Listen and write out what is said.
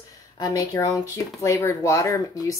Make your own cube flavored water. Use